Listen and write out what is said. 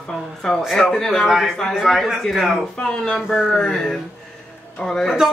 Phone. So after that, I was just like, let me just get a new phone number and all of that.